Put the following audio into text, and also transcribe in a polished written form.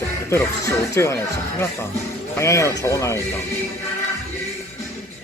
배터리 없어. 어떻게 가냐, 진짜 큰일 났다. 방향이라도 적어놔야겠다.